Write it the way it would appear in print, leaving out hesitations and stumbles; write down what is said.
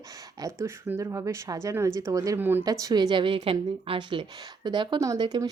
এত সুন্দরভাবে সাজানো যে তোমাদের মনটা ছুঁয়ে যাবে এখানে আসলে। তো দেখো তোমাদেরকে আমি।